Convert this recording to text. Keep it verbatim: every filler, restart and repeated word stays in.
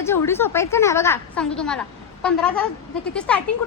जेवढी सोपं आहेत का नाही बघा, सांगतो तुम्हाला. पंधरा हजार किती स्टार्टिंग.